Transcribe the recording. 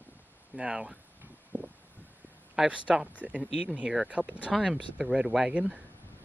Now, I've stopped and eaten here a couple times at the Red Wagon.